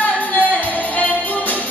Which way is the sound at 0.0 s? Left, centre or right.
Left.